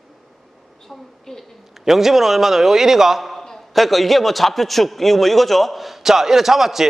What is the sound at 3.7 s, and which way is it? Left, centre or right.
A man's voice, centre.